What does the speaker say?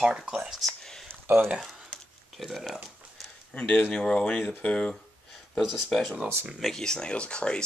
Heart of glasses. Oh yeah, check that out. From Disney World, Winnie the Pooh. Those are special little Mickey's thing. It was crazy.